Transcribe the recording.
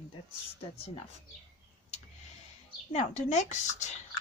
That's enough. Now the next